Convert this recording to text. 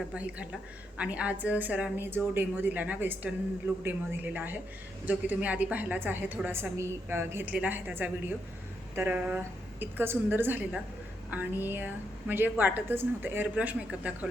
डब्बाही खाल्ला. आणि आज सरांनी जो डेमो दिला ना, western look demo दिलेला आहे, जो की तुम्ही आधी पाहिलाच आहे, थोडासा मी घेतलेला आहे त्याचा व्हिडिओ. तर इतकं सुंदर झालेला आणि म्हणजे वाटतच नव्हतं. एअरब्रश मेकअप दाखवला.